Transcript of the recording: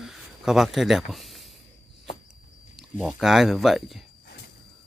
Các bác thấy đẹp không? Bỏ cái phải vậy chứ.